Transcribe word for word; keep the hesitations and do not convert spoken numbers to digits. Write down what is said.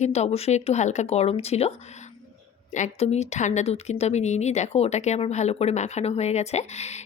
কিন্তু অবশ্যই একটু হালকা গরম ছিল, একদমই ঠান্ডা দুধ কিন্তু আমি নিইনি। দেখো ওটাকে আমার ভালো করে মাখানো হয়ে গেছে।